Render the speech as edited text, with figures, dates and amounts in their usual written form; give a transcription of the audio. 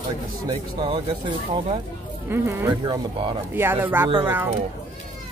Like the snake style, I guess they would call that. Right here on the bottom. Yeah, the That's really wraparound. Cool.